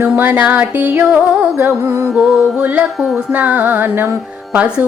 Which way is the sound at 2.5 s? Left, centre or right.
Right.